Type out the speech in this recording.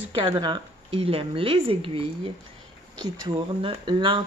Du cadran, il aime les aiguilles qui tournent lentement.